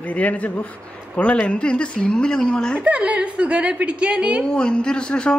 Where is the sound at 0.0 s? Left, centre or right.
Left; by 2.8 s centre.